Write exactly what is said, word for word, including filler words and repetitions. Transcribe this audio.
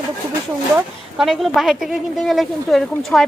কিন্তু খুবই সুন্দর, কারণ এগুলো বাইরে থেকে কিনতে গেলে কিন্তু এরকম ছয়।